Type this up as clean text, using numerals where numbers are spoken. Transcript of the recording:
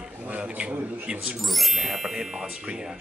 เมืองอินสบรุกนะฮะประเทศออสเตรีย